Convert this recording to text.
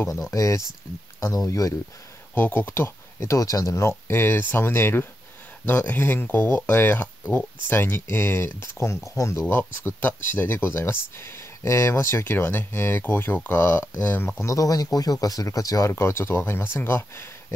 画の、いわゆる報告と、当チャンネルの、サムネイルの変更を伝えに、本動画を作った次第でございます。もしよければね、高評価、まあ、この動画に高評価する価値はあるかはちょっとわかりませんが、